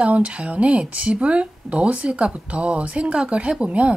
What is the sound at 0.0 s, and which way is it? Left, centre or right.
Speech, right.